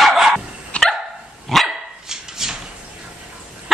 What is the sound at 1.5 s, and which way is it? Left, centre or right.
Dog, centre.